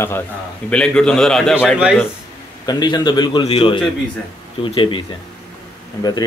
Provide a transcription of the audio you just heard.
खास। Black dot तो नज़र आता है, वाइट कंडीशन तो बिल्कुल जीरो है। चूचे पीस है, चूचे पीस है, बेहतरीन।